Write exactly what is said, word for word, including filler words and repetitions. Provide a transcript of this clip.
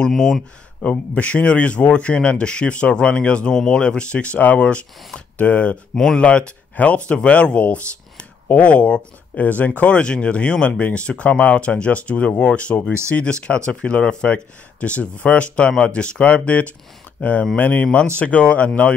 Moon, uh, machinery is working and the shifts are running as normal every six hours. The moonlight helps the werewolves or is encouraging the human beings to come out and just do their work. So we see this caterpillar effect. This is the first time I described it uh, many months ago, and now.